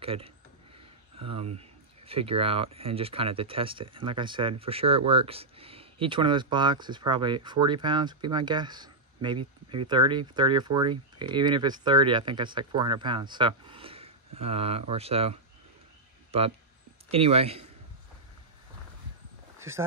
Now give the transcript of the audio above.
could figure out, and just kind of to test it. And like I said, for sure it works. Each one of those blocks is probably 40 pounds, would be my guess. Maybe 30 or 40. Even if it's 30, I think that's like 400 pounds, so, or so. But anyway, just thought